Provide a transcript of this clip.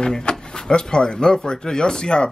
That's probably enough right there. You all see how